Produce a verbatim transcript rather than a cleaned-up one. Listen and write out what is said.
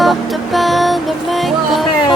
The band and make.